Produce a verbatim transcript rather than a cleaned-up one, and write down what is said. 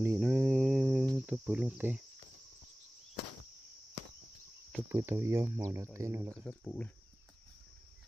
Nị nó tôi bự luôn tê tôi bự tàu yêu mò nó tê nó lại rất bụ luôn.